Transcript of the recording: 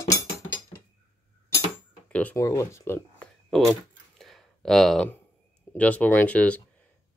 Could have swore it was, but oh well. Adjustable wrenches.